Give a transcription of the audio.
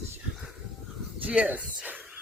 GS.